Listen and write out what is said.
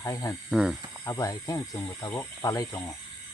Hai hwn. Abo hai khe chwngbo tabuk palai tongo.